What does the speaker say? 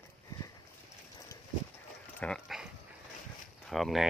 Đó. Hôm nay.